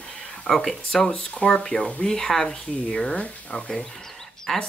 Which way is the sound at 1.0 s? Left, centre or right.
Left.